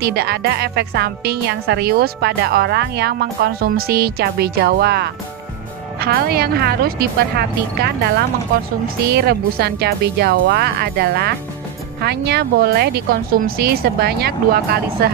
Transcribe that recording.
Tidak ada efek samping yang serius pada orang yang mengkonsumsi cabai Jawa. Hal yang harus diperhatikan dalam mengkonsumsi rebusan cabai Jawa adalah hanya boleh dikonsumsi sebanyak 2 kali sehari.